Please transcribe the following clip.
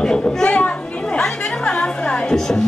Hani benim bana sırayı. Desem.